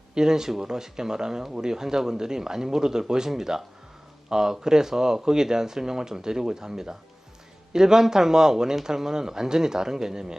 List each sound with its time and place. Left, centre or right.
0.1 s speech: centre